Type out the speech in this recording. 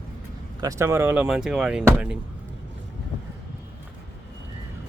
Customer వాళ్ళు మంచిగా వాడింది బండిని.